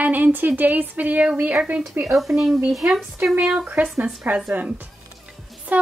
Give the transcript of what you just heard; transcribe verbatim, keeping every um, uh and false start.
And in today's video, we are going to be opening the Hamster Mail Christmas present. So